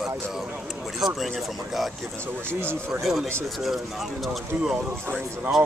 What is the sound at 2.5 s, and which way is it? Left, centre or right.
Speech, right.